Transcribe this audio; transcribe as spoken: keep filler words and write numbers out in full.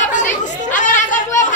আমাৰ আগৰটোৱে।